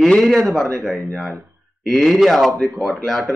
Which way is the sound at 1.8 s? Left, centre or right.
Centre.